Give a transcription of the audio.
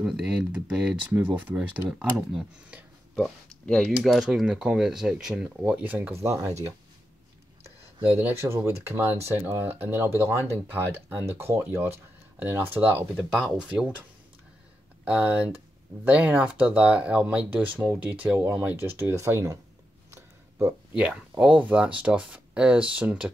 At the end of the beds, move off the rest of it. I don't know. But yeah, you guys leave in the comment section what you think of that idea. Now the next level will be the command center, and then I'll be the landing pad and the courtyard, and then after that will be the battlefield. And then after that I might do small detail, or I might just do the final. But yeah, all of that stuff is soon to